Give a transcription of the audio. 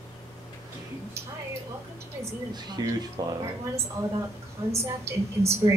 Hi, welcome to my Zenith It's a huge file. Part one is all about the concept and inspiration.